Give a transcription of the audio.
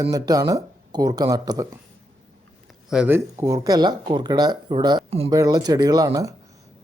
എന്നിട്ടാണ് കൂർക്ക നട്ടത്. അതായത് കൂർക്കല്ല, കൂർക്കയുടെ ഇവിടെ മുമ്പേ ഉള്ള ചെടികളാണ്.